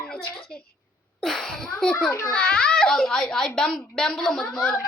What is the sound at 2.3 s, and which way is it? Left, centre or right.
A child's voice, centre.